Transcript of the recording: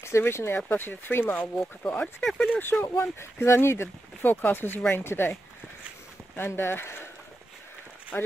Because originally I plotted a 3-mile walk. I thought I'll just go for a little short one because I knew the forecast was rain today. And I